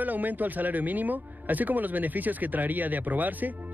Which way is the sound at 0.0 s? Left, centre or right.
Right.